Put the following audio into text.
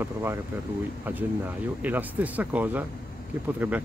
Provare per lui a gennaio, e la stessa cosa che potrebbe